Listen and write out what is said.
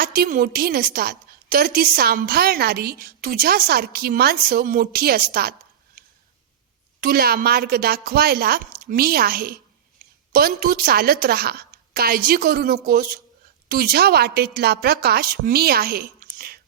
ती मोठी नसतात, तर ती सांभाळणारी तुझ्यासारखी माणसं मोठी असतात. तुला मार्ग दाखवायला मी आहे, पण तू चालत राहा. काळजी करू नकोस. तुझ्या वाटेतला प्रकाश मी आहे.